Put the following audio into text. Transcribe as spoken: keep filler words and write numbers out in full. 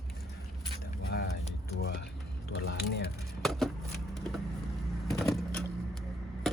แต่ว่าตัวตัวร้านเนี่ย